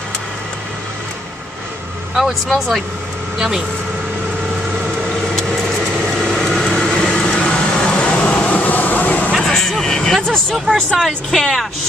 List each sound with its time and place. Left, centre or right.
2.1 s speech: centre
5.5 s vehicle: centre
6.8 s vehicle: centre; by 9.3 s left
9.4 s vehicle: centre
11.0 s speech: centre